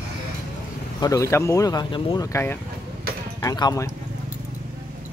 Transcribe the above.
Có được cái chấm muối nữa không? Chấm muối nó cay á. Ăn không rồi.